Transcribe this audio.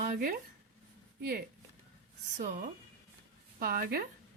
ಪಾಗೆ A, so ಪಾಗೆ.